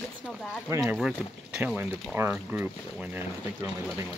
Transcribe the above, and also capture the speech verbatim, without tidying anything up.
Smell bad. Well, anyhow, we're at the tail end of our group that went in. I think they're only letting like